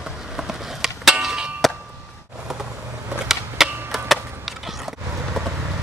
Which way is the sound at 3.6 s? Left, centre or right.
Centre.